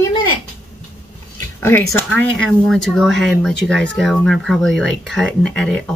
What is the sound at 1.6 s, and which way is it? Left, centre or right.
Speech, centre.